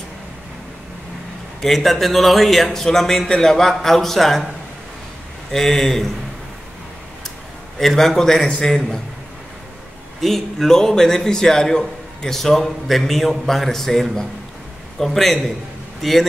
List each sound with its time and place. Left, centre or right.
1.6 s speech: centre
5.5 s a man's voice: centre
7.8 s a man's voice: centre
10.2 s a man's voice: centre